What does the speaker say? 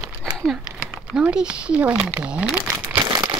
7、のり塩やで。